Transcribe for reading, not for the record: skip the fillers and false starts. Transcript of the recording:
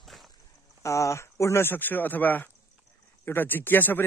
उठ्न सक्छ अथवा एउटा जिज्ञासा पनि।